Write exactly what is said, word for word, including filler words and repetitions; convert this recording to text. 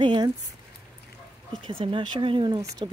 Plants, because I'm not sure anyone will still be.